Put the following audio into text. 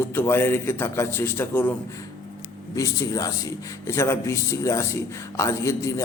দূরত্ব বজায় রেখে থাকার চেষ্টা করুন বৃশ্চিক রাশি। এছাড়া বৃশ্চিক রাশি আজকের দিনে।